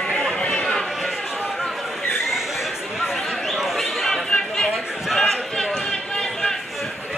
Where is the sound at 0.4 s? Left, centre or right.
Left.